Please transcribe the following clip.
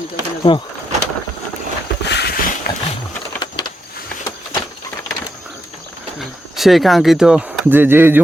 সেই কাঙ্ক্ষিত যে যে।